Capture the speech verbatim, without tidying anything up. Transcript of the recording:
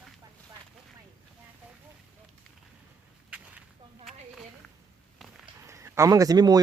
เอามันก็สิมีหมู่